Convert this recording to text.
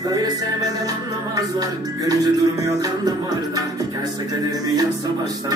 Böyle sevmeden anlamazlar. Görünce durmuyor kan damarda. Gelse kaderimi yazsa baştan.